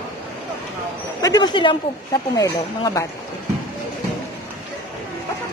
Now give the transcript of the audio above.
Pwede ba silang sa Pomelo, mga bata?